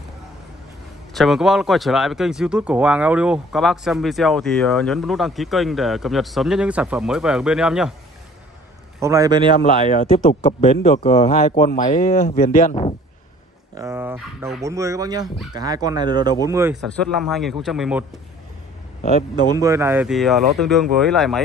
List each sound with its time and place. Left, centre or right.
1.1 s speech: centre
9.0 s speech: centre
11.0 s speech: centre
13.7 s speech: centre
19.4 s speech: centre